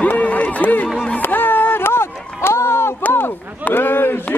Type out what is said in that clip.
Bijî Serok Apo! Bijî.